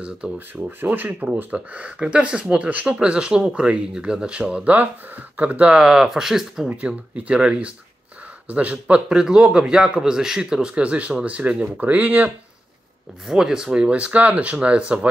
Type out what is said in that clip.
Из этого всего? Все очень просто. Когда все смотрят, что произошло в Украине для начала, да, когда фашист Путин и террорист, значит, под предлогом якобы защиты русскоязычного населения в Украине вводит свои войска, начинается